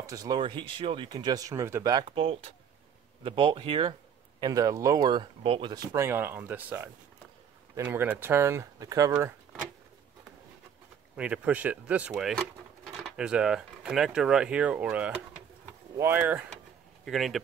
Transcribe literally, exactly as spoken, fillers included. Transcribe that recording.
This lower heat shield, you can just remove the back bolt, the bolt here, and the lower bolt with a spring on it on this side. Then we're gonna turn the cover. We need to push it this way. There's a connector right here or a wire. You're gonna need to